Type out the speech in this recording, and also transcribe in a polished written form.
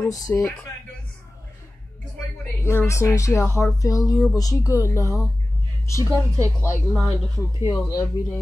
Sick. They were saying she had heart failure, but she good now. She gotta take like 9 different pills every day.